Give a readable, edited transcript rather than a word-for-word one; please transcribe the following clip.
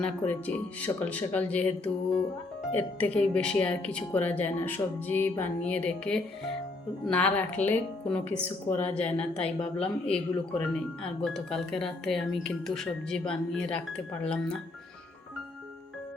করেছি সকাল সকাল, যেহেতু এর থেকেই বেশি আর কিছু করা যায় না, সবজি বানিয়ে রেখে না রাখলে কোনো কিছু করা যায় না, তাই ভাবলাম এইগুলো করে নেই। আর গতকালকে রাত্রে আমি কিন্তু সবজি বানিয়ে রাখতে পারলাম না।